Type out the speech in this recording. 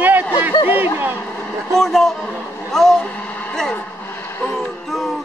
Uno, dos, tres. Un,